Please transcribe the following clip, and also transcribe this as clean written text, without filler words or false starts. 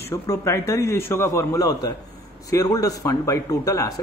Proprietary ratio का formula होता है share holders fund by total asset.